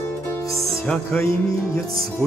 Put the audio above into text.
Всяко имеет свой.